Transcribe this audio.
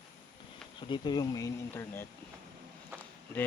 So dito yung main internet.